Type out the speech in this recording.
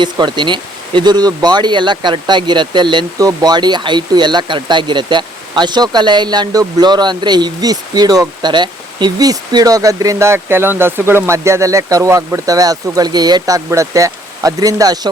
ತಿಳಿಸ್ಕೊಡ್ತೀನಿ. ಇದ್ರದ್ದು ಬಾಡಿ ಎಲ್ಲ ಕರೆಕ್ಟಾಗಿರುತ್ತೆ, length, body, height ಎಲ್ಲ ಕರೆಕ್ಟಾಗಿರುತ್ತೆ. ಅಶೋಕ ಲೇಲ್ಯಾಂಡು, ಬೊಲೆರೋ ಅಂದರೆ ಹೆವಿ ಸ್ಪೀಡ್ ಹೋಗ್ತಾರೆ. ಹೆವಿ ಸ್ಪೀಡ್ ಹೋಗೋದ್ರಿಂದ ಕೆಲವೊಂದು ಹಸುಗಳು ಮಧ್ಯದಲ್ಲೇ ಕರು ಆಗ್ಬಿಡ್ತವೆ, ಹಸುಗಳಿಗೆ ಏಟಾಗ್ಬಿಡುತ್ತೆ. ಅದರಿಂದ ಅಶೋಕ್.